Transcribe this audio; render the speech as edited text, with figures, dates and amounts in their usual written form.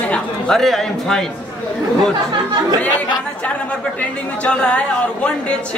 अरे I am fine, good. भैया ये गाना 4 नंबर पर ट्रेंडिंग में चल रहा है और वन डे।